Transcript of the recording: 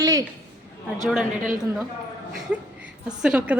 అది చూడండి ఎటు వెళ్తుందో అస్సలు ఒక్క.